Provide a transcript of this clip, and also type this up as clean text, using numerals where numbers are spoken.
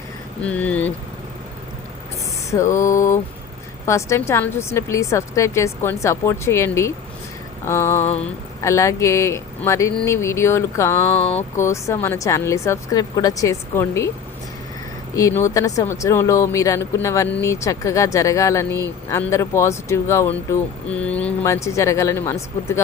So first time channel చూస్తుంటే please subscribe చేసుకోండి, support చేయండి. అలాగే మరిన్ని వీడియోలు కోసం మన ఛానల్ని సబ్స్క్రైబ్ కూడా చేసుకోండి. ఈ నూతన సంవత్సరంలో మీరు అనుకున్నవన్నీ చక్కగా జరగాలని, అందరూ పాజిటివ్గా ఉంటూ మంచి జరగాలని మనస్ఫూర్తిగా.